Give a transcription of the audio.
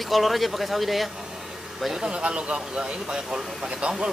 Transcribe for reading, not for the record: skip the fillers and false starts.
Kolor aja pakai sawi dah ya. Banyak kan kalau nggak ini pakai tonggol.